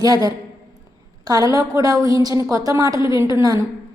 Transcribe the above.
విద్యాధర్, కలలో కూడా ఊహించని కొత్త మాటలు వింటున్నాను.